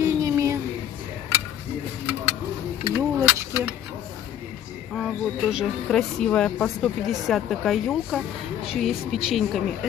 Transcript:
Елочки. А вот тоже красивая, по 150 такая елка. Еще есть с печеньками.